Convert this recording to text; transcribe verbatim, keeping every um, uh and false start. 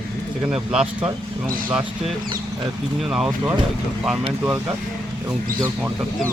সেখানে ব্লাস্ট হয় এবং ব্লাস্টে তিনজন আহত হয়, একজন পার্মানেন্ট ওয়ার্কার এবং দুজন কন্ট্রাক্চুয়াল।